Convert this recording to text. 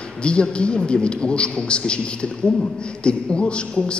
Wie gehen wir mit Ursprungsgeschichten um? Denn Ursprungsgeschichten